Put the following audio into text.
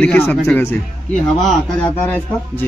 देखिए सब जगह से कि हवा आता जाता रहा इसका। जी।